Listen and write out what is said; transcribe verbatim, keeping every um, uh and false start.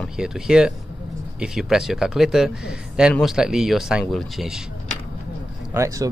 Here to here. If you press your calculator, then most likely your sign will change. Alright, so.